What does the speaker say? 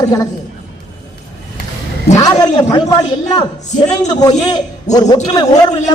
இருக்கு எனக்கு. நாகரிக பண்பாடு எல்லாம் சிதைந்து போய் ஒரு ஒற்றுமை உணர்வு இல்லாம.